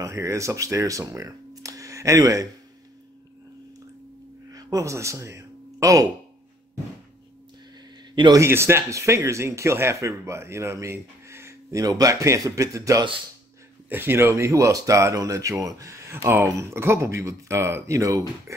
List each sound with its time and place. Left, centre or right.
0.0 s speech: right
4.5 s a sound: right
8.5 s speech: right
11.8 s speech: right
13.8 s speech: right